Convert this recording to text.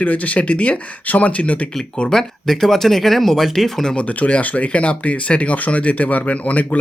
রয়েছে সেটি দিয়ে সমান চিহ্নতে ক্লিক করবেন। দেখতে পাচ্ছেন এখানে মোবাইলটি ফোনের মধ্যে চলে আসলো। এখানে আপনি সেটিং অপশনে যেতে পারবেন, অনেকগুলো।